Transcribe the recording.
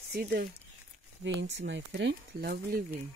See the veins, my friend, lovely vein.